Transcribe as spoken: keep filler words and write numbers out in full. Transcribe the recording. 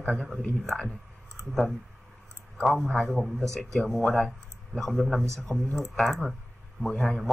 Cao nhất ở thời điểm hiện tại này. Chúng ta có hai cái vùng chúng ta sẽ chờ mua ở đây là không chấm năm đến không chấm sáu tám ha, mười hai.